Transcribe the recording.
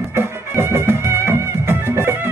(no speech)